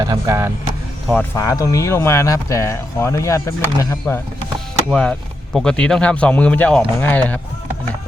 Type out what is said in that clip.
ทำการถอดฝาตรงนี้ลงมานะครับ แต่ขออนุญาตแป๊บนึงนะครับ ว่าปกติต้องทำสองมือมันจะออกมาง่ายเลยครับเนี่ย